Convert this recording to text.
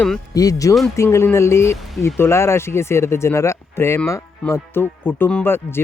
ಈ ಜೂನ್ ತಿಂಗಳಿನಲ್ಲಿ ಈ ತುಲಾರಾಶಿಗೆ ಸೇರಿದ ಜನರ ಪ್ರೇಮ ಮತ್ತು ಕುಟುಂಬ.